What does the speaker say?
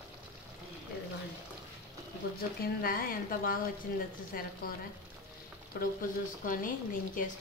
ఇదిగోండి గుజ్జు కింద ఎంత బాగా వచ్చిందో చూసారా కూర. ఇప్పుడు ఉప్పు చూసుకొని దించేసుకుందాం.